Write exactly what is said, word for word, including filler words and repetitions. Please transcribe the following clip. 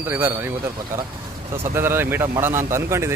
ಇದ್ದಾರೆ ನನಗೆ ಗೊತ್ತಿರೋ ಪ್ರಕಾರ. ಸೊ ಸದ್ಯದಲ್ಲೇ ಮೀಟಪ್ ಮಾಡೋಣ ಅಂತ ಅನ್ಕೊಂಡಿದ್ದೀನಿ.